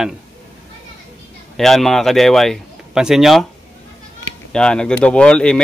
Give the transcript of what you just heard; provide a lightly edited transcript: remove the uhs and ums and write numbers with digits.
Ayan mga ka-DIY. Pansin nyo? Yan, nagdo-double image.